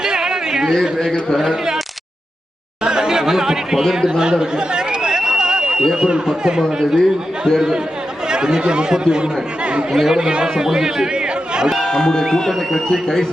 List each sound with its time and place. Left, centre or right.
0.0 s a sound: centre
0.7 s a man's voice: centre
1.4 s a man's voice: centre
2.8 s chatter: centre
4.2 s a sound: centre
5.8 s a man's voice: centre
8.3 s speech: centre
9.9 s a man's voice: centre
11.9 s a man's voice: centre
12.5 s a man's voice: centre